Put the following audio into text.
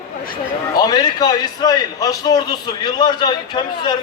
Amerika, İsrail, Haçlı ordusu yıllarca ülkemiz üzerinde